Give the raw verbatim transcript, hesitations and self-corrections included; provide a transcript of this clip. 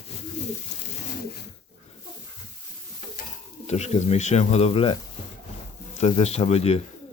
Troszkę zmniejszyłem hodowlę. To też trzeba będzie.